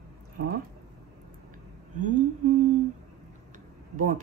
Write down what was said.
Ó. Bom.